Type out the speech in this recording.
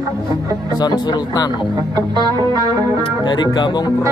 Son Sultan dari Gamong.